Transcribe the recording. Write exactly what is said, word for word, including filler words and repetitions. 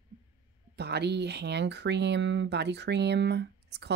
body hand cream, body cream. It's called.